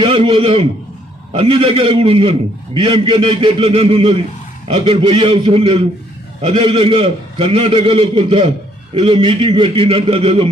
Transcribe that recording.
బీహార్ పోదాం, అన్ని దగ్గర కూడా ఉన్నాను. డిఎంకే అయితే ఎట్లా నన్ను ఉన్నది, అక్కడ పోయే అవసరం లేదు. అదేవిధంగా కర్ణాటకలో కొంత ఏదో మీటింగ్ పెట్టిందంటే అదేదో.